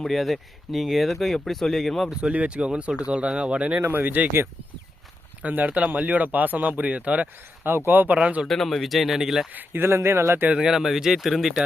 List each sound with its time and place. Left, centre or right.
0.0 s speech: centre
2.3 s speech: right
5.4 s speech: right
7.9 s speech: right
8.1 s speech: right
8.4 s speech: centre
9.5 s speech: right
9.8 s speech: right
10.5 s speech: centre